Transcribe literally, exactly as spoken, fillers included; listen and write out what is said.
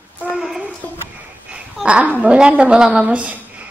Bulamadım ki. Aa, Buğlem de bulamamış.